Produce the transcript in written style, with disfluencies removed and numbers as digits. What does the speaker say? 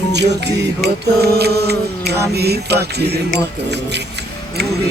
যদি হতো আমি পাখির মতো।